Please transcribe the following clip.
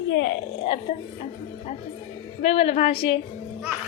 आता आता आता बघ मला भाषे.